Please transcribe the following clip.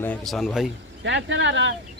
हैं किसान भाई। ट्रैक्टर आ रहा।